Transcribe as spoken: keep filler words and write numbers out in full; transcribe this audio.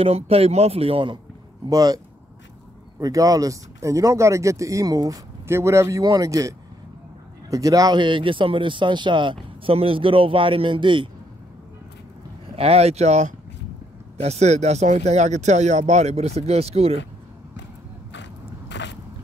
Them pay monthly on them. But regardless, and you don't gotta get the eMove. Get whatever you wanna get. But get out here and get some of this sunshine, some of this good old vitamin D. All right, y'all. That's it. That's the only thing I can tell y'all about it, but it's a good scooter.